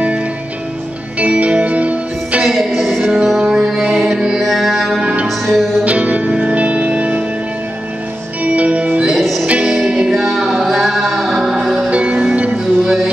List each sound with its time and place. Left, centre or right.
1.2 s music: right
2.4 s music: centre
3.0 s music: centre
3.9 s music: centre
5.9 s music: right
8.5 s music: right
9.0 s music: centre
9.8 s music: right
10.1 s music: centre
11.9 s music: right